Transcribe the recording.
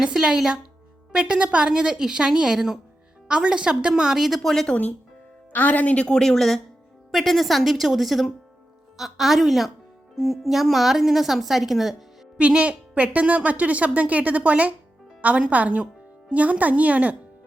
മനസ്സിലായില്ല. പെട്ടെന്ന് പറഞ്ഞത് ഇഷാനിയായിരുന്നു. അവളുടെ ശബ്ദം മാറിയതുപോലെ തോന്നി. ആരാ നിന്റെ കൂടെയുള്ളത്? പെട്ടെന്ന് സന്ദീപ് ചോദിച്ചതും ആരുമില്ല, ഞാൻ മാറി നിന്ന് സംസാരിക്കുന്നത്. പിന്നെ പെട്ടെന്ന് മറ്റൊരു ശബ്ദം കേട്ടതുപോലെ അവൻ പറഞ്ഞു, ഞാൻ തന്നെയാണ്.